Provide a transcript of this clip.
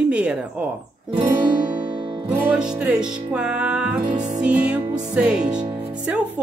Primeira, ó. 1, 2, 3, 4, 5, 6. Se eu for